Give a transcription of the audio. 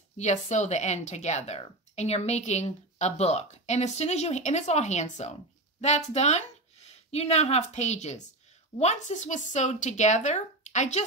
You sew the end together and you're making a book. And as soon as you, and it's all hand sewn. That's done. You now have pages. Once this was sewed together, I just